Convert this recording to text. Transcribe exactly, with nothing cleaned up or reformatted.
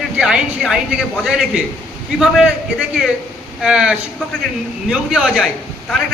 যে আইন, সেই আইনটাকে বজায় রেখে কীভাবে এদেরকে আহ, শিক্ষকটাকে নিয়োগ দেওয়া যায়, তার একটা।